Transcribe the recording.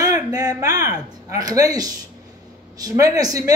נעמד אחרי 8 ימי.